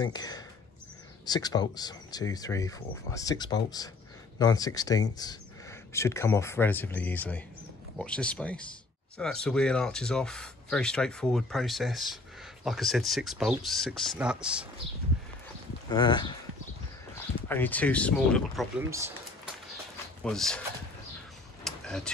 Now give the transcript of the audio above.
I think 6 bolts, 2, 3, 4, 5, 6 bolts, 9/16 should come off relatively easily. Watch this space. So that's the wheel arches off. Very straightforward process. Like I said, 6 bolts, 6 nuts. Only 2 small little problems was